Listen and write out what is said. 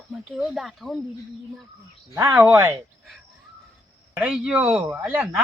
મને તો એવો દાંતો બીડી બીડી મારતો. ના હોય, રહી ગયો અલ્યા ના.